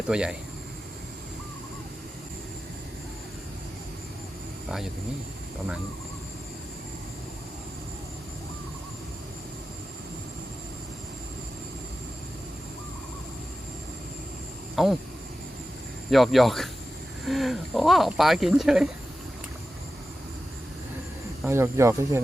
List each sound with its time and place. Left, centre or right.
0.1 s speech: centre
14.8 s speech: centre
16.0 s speech: centre
21.4 s speech: centre